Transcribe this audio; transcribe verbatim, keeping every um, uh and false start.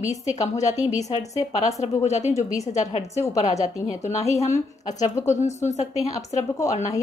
बीस से कम हो जाती हैं, बीस हर्ट्ज से पराश्रव्य हो जाती हैं जो बीस हज़ार हर्ट्ज से ऊपर आ जाती हैं। तो ना ही हम अश्रव्य को सुन सकते हैं, अपश्रव्य को, और ना ही।